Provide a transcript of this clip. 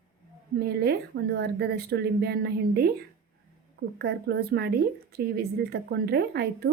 ಮೇಲೆ ಒಂದು ಅರ್ಧದಷ್ಟು ಲಿಂಬೆಹಣ್ಣು ಹಿಂಡಿ ಕುಕ್ಕರ್ ಕ್ಲೋಸ್ ಮಾಡಿ 3 ವಿಸಿಲ್ ತಕ್ಕೊಂಡ್ರೆ ಆಯಿತು.